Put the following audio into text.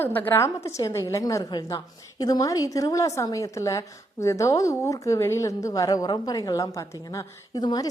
இந்த கிராமத்தை சேர்ந்த இளைஞர்கள் தான். இது மாதிரி திருவிழா சமயத்தில் ஏதாவது ஊருக்கு வெளியிலேருந்து வர உரம்பரைகள்லாம் பார்த்தீங்கன்னா இது மாதிரி.